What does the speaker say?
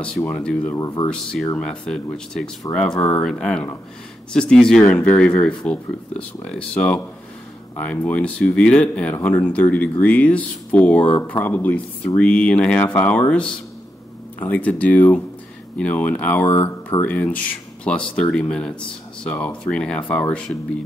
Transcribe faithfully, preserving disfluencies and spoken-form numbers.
You want to do the reverse sear method, which takes forever, and I don't know. It's just easier and very, very foolproof this way. So I'm going to sous vide it at a hundred thirty degrees for probably three and a half hours. I like to do, you know, an hour per inch plus thirty minutes. So three and a half hours should be